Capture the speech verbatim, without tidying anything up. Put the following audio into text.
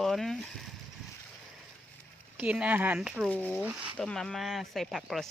อน กินอาหารหรูต้มมาม่าใส่ผักปลอด